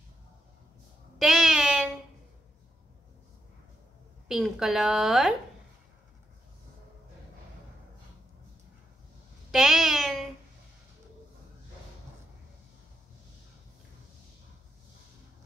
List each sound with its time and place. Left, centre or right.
1.1 s meow: centre
4.3 s a woman's voice: centre
9.5 s a sound: centre